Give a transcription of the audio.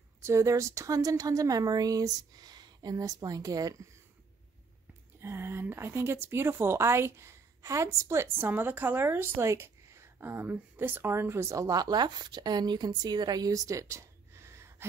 So there's tons and tons of memories in this blanket, and I think it's beautiful. I had split some of the colors, like this orange was a lot left, and you can see that I used it. I